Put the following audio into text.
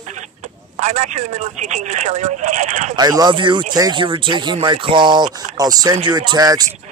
I'm actually in the middle of teaching ukulele right now. I love you. Thank you for taking my call. I'll send you a text.